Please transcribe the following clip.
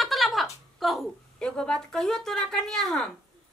मतलब है कहू। एगो बात कहियो तोरा कनिया हम।